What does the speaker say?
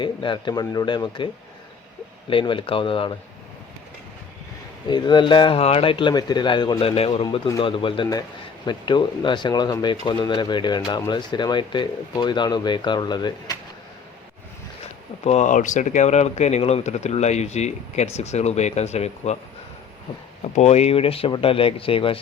Direct മണ്ണിലൂടെ നമുക്ക് line വലിക്കാവുന്നതാണ്. ഇത് നല്ല ഹാർഡായിട്ടുള്ള മെറ്റീരിയൽ ആയതുകൊണ്ട് തന്നെ ഉറുമ്പ് തിന്നോ അതുപോലെ തന്നെ മറ്റു നാശങ്ങളോ സംഭവിക്കുമെന്നൊന്നും തന്നെ പേടി വേണ്ട. നമ്മൾ സ്ഥിരമായിട്ട് ഇപ്പോൾ ഇതാണ് ഉപയോഗിക്കാറുള്ളത്. അപ്പോൾ ഔട്ട്സൈഡ് ക്യാമറകൾക്ക് നിങ്ങളും ഇത്തരത്തിലുള്ള UG Cat 6കൾ ഉപയോഗിക്കാൻ ശ്രമിക്കുക. അപ്പോൾ ഈ വീഡിയോ ഇഷ്ടപ്പെട്ടാൽ ലൈക്ക് ചെയ്യുക.